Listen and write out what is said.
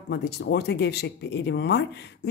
Yapmadığı için orta gevşek bir elim var.